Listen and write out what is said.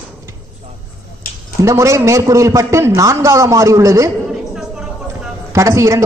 இந்த முறை மேற்கூரையில் பட்டு 4ஆக மாறியுள்ளது. கடைசி 2.